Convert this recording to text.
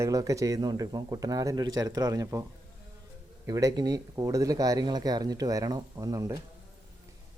കളൊക്കെ ചെയ്യുന്നുണ്ട്. ഇപ്പം കുട്ടനാടിന്റെ ഒരു ചരിത്രം അറിഞ്ഞപ്പോൾ ഇവിടേക്കിനി കൂടുതൽ കാര്യങ്ങളൊക്കെ അറിഞ്ഞിട്ട് വരണം എന്നുണ്ട്.